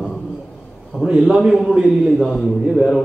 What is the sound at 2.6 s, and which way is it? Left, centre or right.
Mantra, centre.